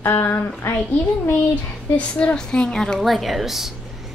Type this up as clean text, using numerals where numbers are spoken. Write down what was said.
I even made this little thing out of Legos.